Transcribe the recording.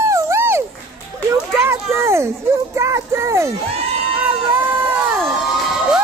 You got this. You got this. All right.